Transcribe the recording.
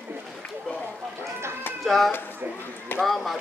Bon, tcha, ba.